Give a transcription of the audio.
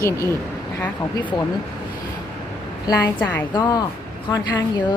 กินอีกนะคะ ของพี่ฝน รายจ่ายก็ค่อนข้างเยอะ